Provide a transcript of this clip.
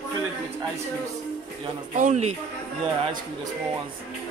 Fill it with ice cubes. You understand? Only? Yeah, ice cube, the small ones.